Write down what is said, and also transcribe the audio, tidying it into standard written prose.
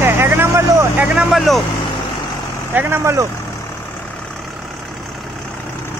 এক নাম্বার লো, এক নাম্বার লো, এক নাম্বার লো।